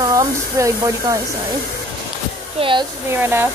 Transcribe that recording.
I'm just really bored, you guys, sorry. So yeah, this is me right now.